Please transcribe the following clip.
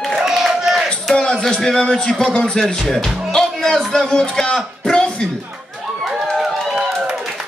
100 lat zaśpiewamy ci po koncercie. Od nas dla Włodka Profil.